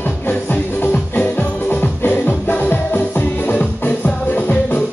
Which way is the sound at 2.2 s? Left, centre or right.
Left.